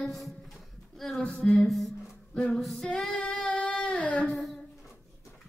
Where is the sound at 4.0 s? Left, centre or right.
Left.